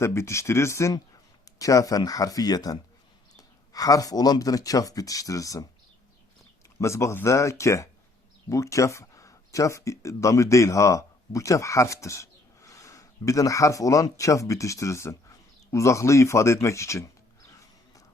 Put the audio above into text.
Bitiştirirsin. Kafen harfiyeten. Harf olan bir tane kaf bitiştirirsin. Mesela bak zâke. Bu kaf, kaf damir değil ha. Bu kaf harftir. Bir tane harf olan kaf bitiştirirsin. Uzaklığı ifade etmek için.